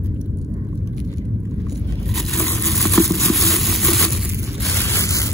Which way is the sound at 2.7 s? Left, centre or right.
Centre.